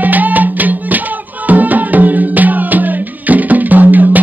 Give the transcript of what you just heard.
(no speech)